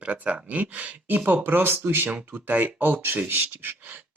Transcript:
pracami i po prostu się tutaj oczyścisz.